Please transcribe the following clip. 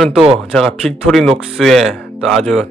또 제가 빅토리녹스의 또 아주